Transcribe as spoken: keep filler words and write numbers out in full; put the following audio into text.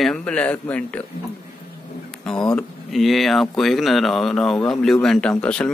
Black bantam और ये आपको एक नजर आ रहा होगा ब्लू बैंटम का। असल।